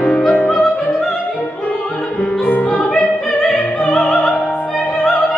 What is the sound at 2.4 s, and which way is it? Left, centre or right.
Music, left.